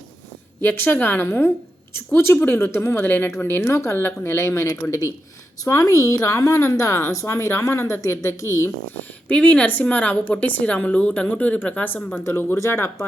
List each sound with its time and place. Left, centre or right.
0.6 s a woman's voice: left
1.2 s speech: left
3.0 s a woman's voice: left
3.9 s a woman's voice: left
7.3 s speech: left
9.3 s a woman's voice: left
12.2 s speech: left
12.5 s speech: left